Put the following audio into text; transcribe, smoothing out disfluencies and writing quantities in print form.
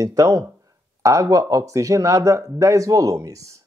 Então, água oxigenada 10 volumes.